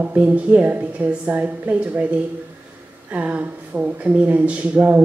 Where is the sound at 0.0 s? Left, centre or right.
Right.